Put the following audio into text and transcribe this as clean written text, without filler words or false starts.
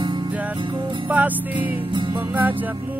Dan ku pasti mengajakmu.